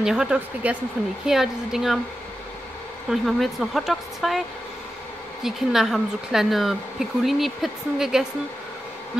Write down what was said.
Ja, Hotdogs gegessen von Ikea, diese Dinger. Und ich mache mir jetzt noch Hotdogs 2. Die Kinder haben so kleine Piccolini-Pizzen gegessen.